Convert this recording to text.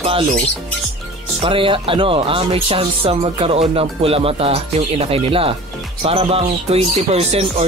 Palo, may chance na magkaroon ng pula mata yung inakay nila. Para bang 20% or